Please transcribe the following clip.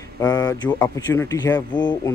जो अपॉर्चुनिटी है वो।